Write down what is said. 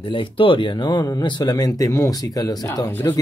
De la historia, ¿no? No es solamente música los Stones. Creo que